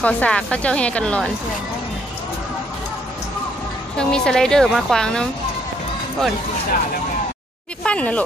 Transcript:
ເຂົ້າສາກ ເຂົາເຈົ້າແຫ່ກັນຫຼອນ ຍັງມີສະໄລເດີມາຂວາງນຳ. ໂອ້ຍ ພີ່ປັ້ນນະລູ